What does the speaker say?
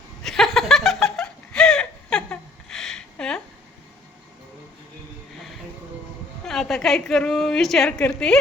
हा? आता काय करू विचार करते.